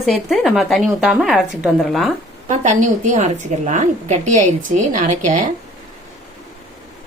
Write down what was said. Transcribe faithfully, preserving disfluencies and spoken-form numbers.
சேர்த்து நம்ம தண்ணி ஊற்றாமல் அரைச்சிட்டு வந்துடலாம். தண்ணி ஊற்றியும் அரைச்சிக்கிடலாம். இப்போ கட்டி ஆயிடுச்சு. நான் அரைக்க.